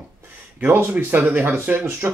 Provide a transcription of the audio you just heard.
It could also be said that they had a certain structure.